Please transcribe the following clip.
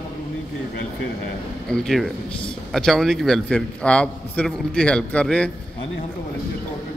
उन्हीं की वेलफेयर है। उनकी, अच्छा, उन्हीं की वेलफेयर, आप सिर्फ उनकी हेल्प कर रहे हैं? हाँ नहीं, हम तो वॉलंटियर तौर पे।